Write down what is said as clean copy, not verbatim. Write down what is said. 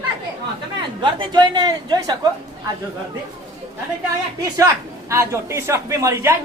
હા, તમે ગર્દી જોઈને જોઈ શકો. આ જો ગર્દી. અને કે અહીંયા ટી શર્ટ, આ જો ટી શર્ટ બી મળી જાય.